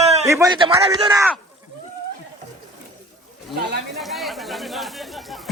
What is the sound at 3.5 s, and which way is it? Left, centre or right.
Speech, right.